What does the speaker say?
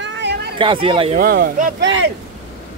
Casi la llevaba. ¡Papel!